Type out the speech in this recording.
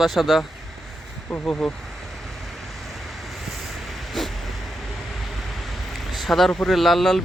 সাদা, ও হো হো, সাদার উপরে লাল লাল।